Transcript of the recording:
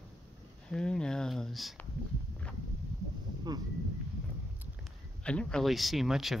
Who knows? I didn't really see much of